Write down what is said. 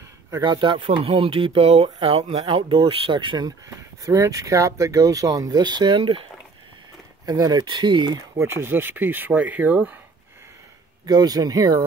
I got that from Home Depot out in the outdoor section. 3-inch cap that goes on this end, and then a T, which is this piece right here, goes in here.